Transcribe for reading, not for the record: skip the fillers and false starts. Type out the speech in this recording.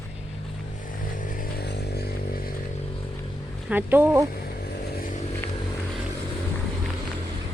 Ato.